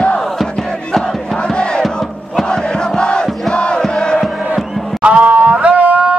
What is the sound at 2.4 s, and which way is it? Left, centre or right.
Chant, centre.